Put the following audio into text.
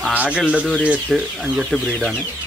ആകെ ഉള്ളത് ഒരു 5-8 ബ്രീഡാണ്.